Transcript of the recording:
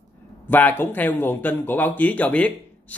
Và cũng theo nguồn tin của báo chí cho biết,